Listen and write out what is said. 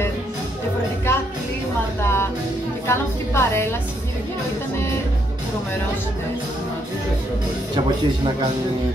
Διαφορετικά αθλήματα και κάνω αυτή την παρέλαση γύρω-γύρω, ήταν τρομερό συναίσθημα. Και από εκεί έχει να κάνει.